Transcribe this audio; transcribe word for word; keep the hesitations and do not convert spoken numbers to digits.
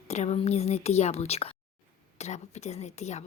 Треба мені знайти яблучка. Треба піти знайти яблучка.